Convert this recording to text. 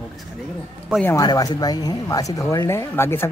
इसका देख रहे हो। और ये हमारे वासिद भाई हैं, वासिद होल्ड है, बाकी सब।